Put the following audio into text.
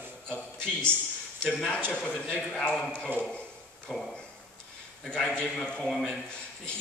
a piece to match up with an Edgar Allan Poe poem. The guy gave him a poem, and he